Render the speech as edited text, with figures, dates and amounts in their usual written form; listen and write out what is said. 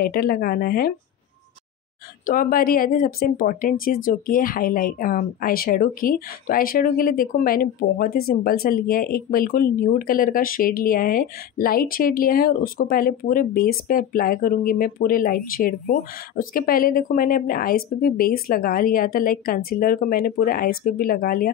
लगाना है। तो अब बारी आती है सबसे इम्पॉर्टेंट चीज़ जो कि है highlight eye shadow की। तो आई शेडो के लिए देखो मैंने बहुत ही सिंपल सा लिया है, एक बिल्कुल न्यूड कलर का शेड लिया है, लाइट शेड लिया है और उसको पहले पूरे बेस पे अप्लाई करूँगी मैं पूरे लाइट शेड को। उसके पहले देखो मैंने अपने आइज़ पे भी बेस लगा लिया था, लाइक कंसीलर को मैंने पूरे आइज़ पे भी लगा लिया।